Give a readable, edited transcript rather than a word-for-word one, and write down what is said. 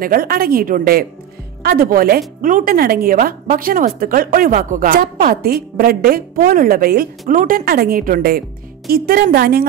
അടങ്ങിയിട്ടുണ്ട്. അതുപോലെ ഗ്ലൂട്ടൻ അടങ്ങിയവ ഭക്ഷണ വസ്തുക്കൾ ഒഴിവാക്കുക. ചപ്പാത്തി, ബ്രെഡ് പോലുള്ളവയിൽ ഗ്ലൂട്ടൻ അടങ്ങിയിട്ടുണ്ട്. ഇത്തരം ധാന്യങ്ങൾ.